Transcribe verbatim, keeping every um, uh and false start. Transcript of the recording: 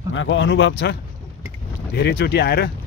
उहाँको अनुभव छ धेरैचोटि आएर।